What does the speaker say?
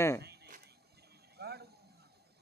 हैं।